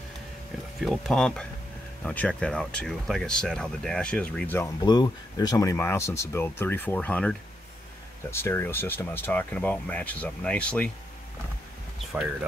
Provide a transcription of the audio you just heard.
Here's the fuel pump. Now check that out too. Like I said, how the dash is, reads out in blue. There's how many miles since the build, 3,400. That stereo system I was talking about matches up nicely. Let's fire it up.